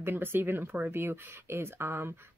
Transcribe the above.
Been receiving them for review is